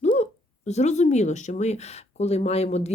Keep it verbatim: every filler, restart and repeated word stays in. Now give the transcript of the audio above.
Ну, зрозуміло, що ми, коли маємо дві